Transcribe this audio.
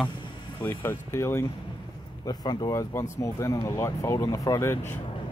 Clear coat's peeling. Left front door has one small dent and a light fold on the front edge.